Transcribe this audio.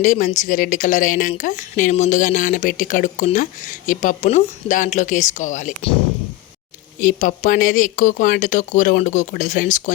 మంచిగా red colour అయినాక నేను ముందుగా నానబెట్టి కడుక్కున్న ఈ పప్పును దాంట్లోకి వేసుకోవాలి. ఈ పప్పు అనేది ఎక్కువ క్వాంటిటీతో కూర వండుకోకూడదు ఫ్రెండ్స్.